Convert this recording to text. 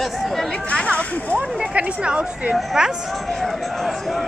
Da liegt einer auf dem Boden, der kann nicht mehr aufstehen. Was?